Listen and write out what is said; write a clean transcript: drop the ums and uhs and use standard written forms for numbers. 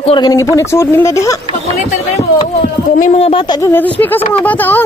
Ko ra ganing gipunit sud nila diha. Pagunitan pa mo. Kung may mga bata doon, ito speaker sa mga bata oh.